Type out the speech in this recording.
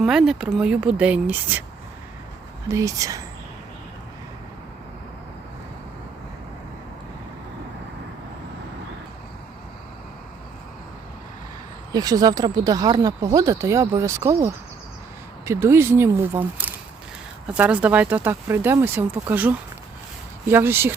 Мене, про мою буденність. Дивіться. Якщо завтра буде гарна погода, то я обов'язково піду і зніму вам. А зараз давайте отак пройдемося, вам покажу, як же ж їх.